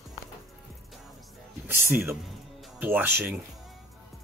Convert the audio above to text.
You can see the blushing.